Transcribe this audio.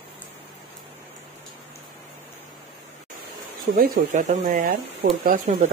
सुबह ही सोचा था मैं यार, फोरकास्ट में बता।